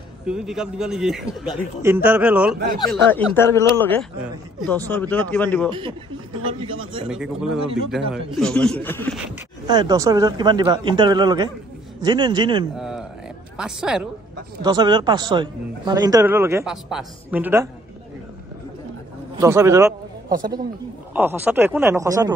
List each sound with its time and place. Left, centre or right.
0.3 s a man's voice: centre
5.7 s speech: centre
7.1 s a man's voice: centre
9.7 s a man's voice: centre
12.7 s a man's voice: centre
14.6 s a man's voice: centre
19.3 s a man's voice: centre